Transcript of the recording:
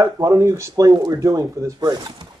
Why don't you explain what we're doing for this break?